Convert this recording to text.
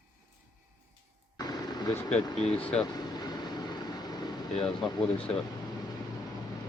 Десь 5:50 я знаходився.